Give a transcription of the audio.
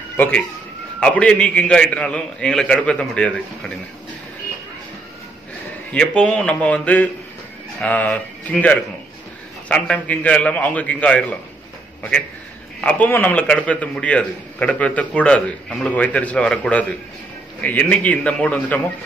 Okay, அப்படியே நீ king ஆகிட்டனாலும் எங்களை கடுப்பேற்ற முடியாது அப்படின்னு. எப்பவும் நம்ம வந்து கிங்காக இருக்கணும். சம்டைம் கிங்காக இல்லாமல் அவங்க கிங்காக ஆயிடலாம். ஓகே, அப்பவும் நம்மளை கடுப்பேற்ற முடியாது, கடுப்பேற்றக்கூடாது, நம்மளுக்கு வயித்தெரிச்சலாக வரக்கூடாது. என்னைக்கு இந்த மோடு வந்துட்டோமோ.